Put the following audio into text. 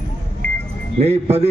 నీ 10.